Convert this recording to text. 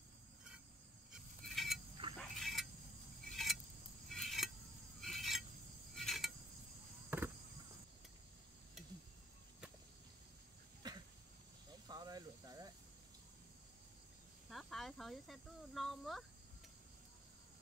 Pháo đây, lửa cháy đấy. Pháo, pháo, pháo se duqv norm wuov.